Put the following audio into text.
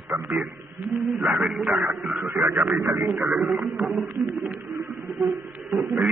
También las ventajas que una sociedad capitalista le da a unos pocos.